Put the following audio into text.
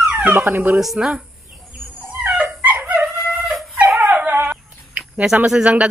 Di ba kani beres na? Guys, sama sa isang.